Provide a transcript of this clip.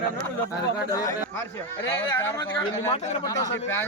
ఎన్ని మాటలు కనపడతావు స్వామి?